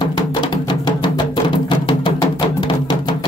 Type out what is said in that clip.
(no speech)